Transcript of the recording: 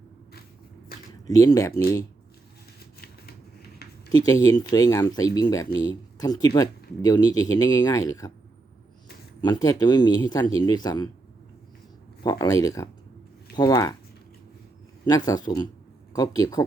เหรียญแบบนี้ ที่จะเห็นสวยงามใสบิงแบบนี้ ท่านคิดว่าเดี๋ยวนี้จะเห็นได้ง่ายๆหรือครับ มันแทบจะไม่มีให้ท่านเห็นด้วยซ้ำเพราะอะไรเลยครับ เพราะว่านักสะสมเขาเก็บเข้า